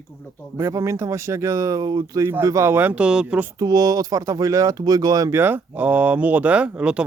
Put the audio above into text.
Bo ja pamiętam właśnie, jak ja tutaj bywałem, to po prostu było otwarta woliera, tu były gołębie, młode, lotowe.